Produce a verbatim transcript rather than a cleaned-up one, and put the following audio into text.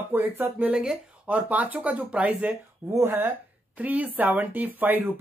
आपको एक साथ मिलेंगे और पांचों का जो प्राइस है वो है three seventy five rupees.